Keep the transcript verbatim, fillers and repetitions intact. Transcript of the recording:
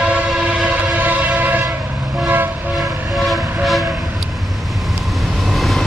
(no speech)